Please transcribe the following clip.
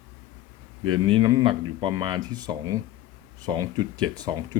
เหรียญนี้น้ำหนักอยู่ประมาณที่2 2.7 2.